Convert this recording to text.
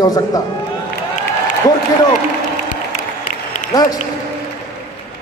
हो सकता। गुरकिडो। नेक्स्ट।